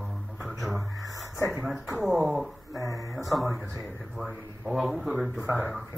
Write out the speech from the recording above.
molto giovane. Senti, ma il tuo, non so Monica se vuoi Ho avuto 28 anni. fare qualche.